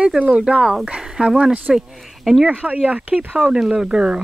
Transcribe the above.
The little dog. I want to see. And you keep holding little girl.